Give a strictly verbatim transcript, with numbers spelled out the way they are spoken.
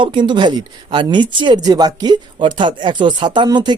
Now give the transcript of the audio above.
কিন্তু ভ্যালিড। আর নিচের যে বাকি, অর্থাৎ একশো সাতান্ন থেকে।